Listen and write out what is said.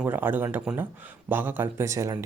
కూడా అడుగంటకుండా బాగా కలిపేసేయాలండి.